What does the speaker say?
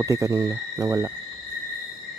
Puti kanina, nawala.